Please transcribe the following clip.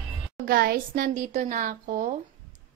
Guys, nandito na ako.